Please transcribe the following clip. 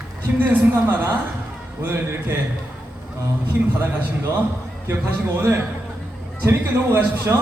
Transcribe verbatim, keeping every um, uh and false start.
힘든 순간마다 오늘 이렇게 어, 힘 받아가신 거 기억하시고 오늘 재밌게 놀고 가십시오.